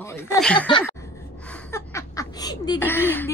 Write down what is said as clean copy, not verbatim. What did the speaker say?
Hindi.